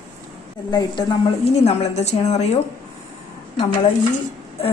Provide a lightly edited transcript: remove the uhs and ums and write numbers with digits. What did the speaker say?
എല്ലാം ഇട്ട് ഇനി നമ്മളെന്താ ചെയ്യണമെന്നറിയോ? നമ്മൾ ഈ